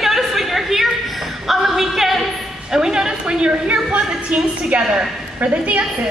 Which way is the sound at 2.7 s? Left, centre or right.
Centre.